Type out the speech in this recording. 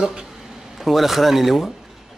هو الاخراني اللي هو.